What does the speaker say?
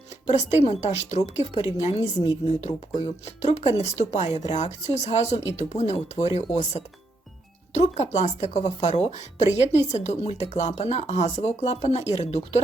Простий монтаж трубки в порівнянні з мідною трубкою. Трубка не вступає в реакцію з газом і тому не утворює осад. Трубка пластикова Фаро приєднується до мультиклапана, газового клапана і редуктора.